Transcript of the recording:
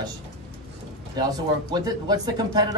They also work with it. What's the competitor?